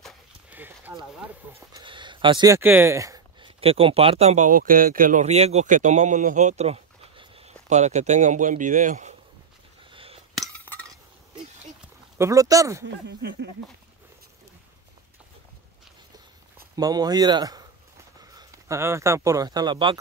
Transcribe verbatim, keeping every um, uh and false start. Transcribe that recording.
A lagarto. Así es que, que compartan, babos, que, que los riesgos que tomamos nosotros para que tengan buen video. ¡Va a flotar! Vamos a ir a... Allá están por donde están las vacas.